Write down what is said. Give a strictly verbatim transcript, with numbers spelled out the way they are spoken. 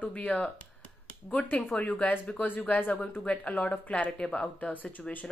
To be a good thing for you guys, because you guys are going to get a lot of clarity about the situation.